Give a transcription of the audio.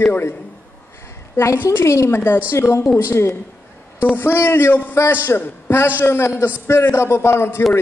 来听取你们的志工故事。 To feel your passion and the spirit of volunteering.